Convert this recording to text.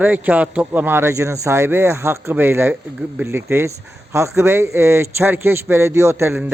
Kağıt toplama aracının sahibi Hakkı Bey ile birlikteyiz. Hakkı Bey, Çerkeş Belediye Oteli'nde.